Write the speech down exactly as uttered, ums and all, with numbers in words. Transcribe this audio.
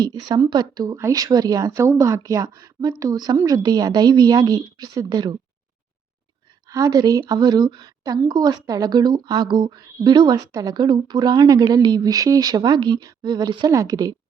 ಸಂಪತ್ತು, ಐಶ್ವರ್ಯ, ಸೌಭಾಗ್ಯ ಮತ್ತು ಸಮೃದ್ಧಿಯ ದೈವಿಯಾಗಿ ಪ್ರಸಿದ್ಧರು. ಆದರೆ ಅವರು ತಂಗುವ ಸ್ಥಳಗಳು ಹಾಗೂ ಬಿಡುವ ಸ್ಥಳಗಳು ಪುರಾಣಗಳಲ್ಲಿ ವಿಶೇಷವಾಗಿ ವಿವರಿಸಲಾಗಿದೆ.